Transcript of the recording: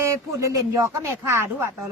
พูดเล่นๆหยอกกับแม่ค้าดูว่าตอน